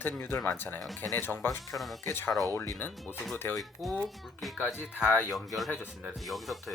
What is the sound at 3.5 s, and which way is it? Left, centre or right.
Speech, centre.